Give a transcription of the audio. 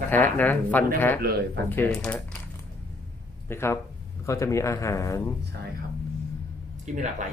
แทะนะ ฟันแทะ ได้หมดเลย โอเคฮะนะครับ ก็จะมีอาหาร ใช่ครับ ที่มีหลากหลาย